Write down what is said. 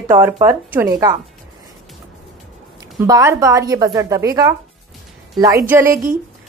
तौर पर चुनेगा। बार बार ये बजर दबेगा, लाइट जलेगी।